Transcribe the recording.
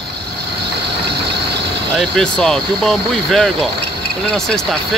Aí, pessoal, aqui o bambu em verga, ó. Plena sexta-feira.